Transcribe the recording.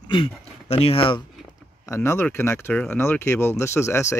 Then you have another connector, another cable. This is SA.